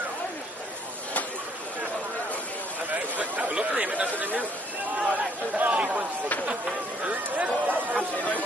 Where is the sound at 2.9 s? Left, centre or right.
Right.